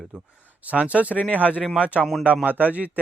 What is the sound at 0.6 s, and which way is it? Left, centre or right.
Speech, right.